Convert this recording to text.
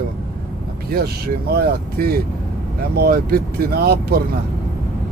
A bježi moja ti, nemoj biti naporna.